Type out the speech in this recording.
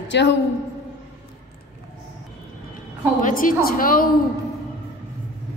ચૌ, પછી છ.